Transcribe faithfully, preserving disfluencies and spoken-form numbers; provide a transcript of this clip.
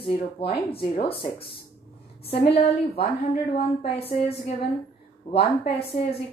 zero point zero six. Similarly, one hundred one paise is given. one paise is